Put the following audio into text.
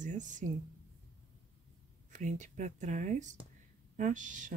Assim, frente pra trás, achar.